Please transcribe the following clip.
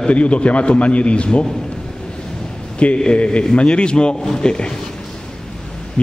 Periodo chiamato manierismo, che il manierismo.